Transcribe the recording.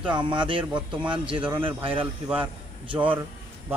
তো আমাদের বর্তমান যে ধরনের ভাইরাল ফিভার, জ্বর বা